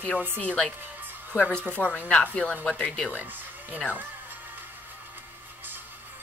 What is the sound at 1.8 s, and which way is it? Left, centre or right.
Speech, centre.